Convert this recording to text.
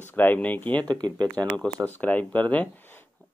Subscribe नहीं किए तो कृपया चैनल को सब्सक्राइब कर दें।